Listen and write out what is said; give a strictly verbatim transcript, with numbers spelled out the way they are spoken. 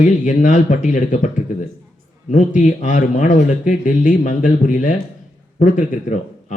என்னால் பட்டியல் எடுக்கப்பட்டிருக்குது. நூற்றி ஆறு மாணவர்களுக்கு டெல்லி மங்கள்புரியில் கொடுக்கறதுக்கு இருக்கிறோம்.